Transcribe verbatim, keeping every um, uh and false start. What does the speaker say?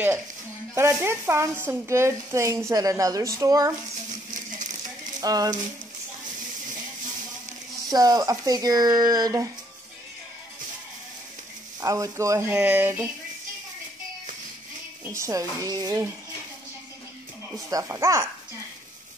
But I did find some good things at another store. Um, so I figured I would go ahead and show you the stuff I got.